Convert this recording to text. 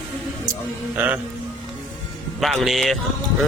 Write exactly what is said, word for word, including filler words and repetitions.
อ่ะ บ้างนี่.